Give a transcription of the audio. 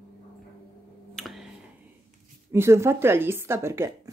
Mi sono fatta la lista perché